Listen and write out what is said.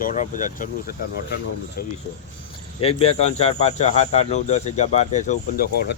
54, 50, 96, 97, 98, 2600. 1, 2, 3, 4, 5, 6, 7, 8, 9, 10, 11, 12, 13, 14, 15, 16.